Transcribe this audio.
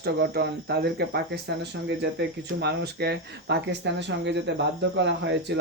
গঠন, তাদেরকে পাকিস্তানের সঙ্গে যেতে, কিছু মানুষকে পাকিস্তানের সঙ্গে যেতে বাধ্য করা হয়েছিল।